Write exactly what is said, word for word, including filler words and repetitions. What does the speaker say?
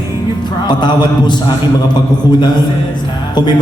Patawad po sa aking mga pagkukulang. Kung may